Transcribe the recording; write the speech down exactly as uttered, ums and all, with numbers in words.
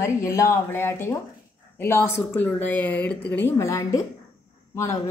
மாதிரி எல்லா விளையாட்டையும் எல்லா சொற்களுடைய எழுத்துக்களையும் விளையாண்டு மாணவர்கள்.